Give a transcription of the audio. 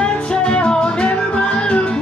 On everybody look.